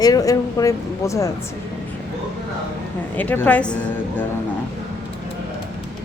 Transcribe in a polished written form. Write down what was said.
এরকম করে বোঝা যাচ্ছে। হ্যাঁ, এটার প্রাইস 1.5 আনা।